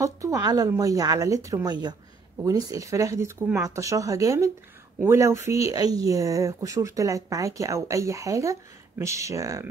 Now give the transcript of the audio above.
نحطه على المية، على لتر مية، ونسقي الفراخ دي تكون معطشاها جامد. ولو في اي قشور طلعت معاكي أو اي حاجة مش.